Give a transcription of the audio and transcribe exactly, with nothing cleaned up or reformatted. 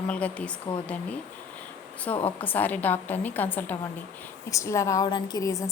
నార్మల్గా తీసుకోవద్దండి. సో ఒక్కసారి డాక్టర్ని కన్సల్ట్ అవ్వండి. నెక్స్ట్ ఇలా రావడానికి రీజన్స్.